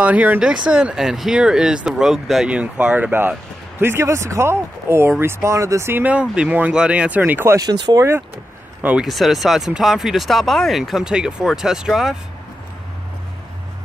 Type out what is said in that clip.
On here in Dixon, and here is the Rogue that you inquired about. Please give us a call or respond to this email. Be more than glad to answer any questions for you. Or we can set aside some time for you to stop by and come take it for a test drive.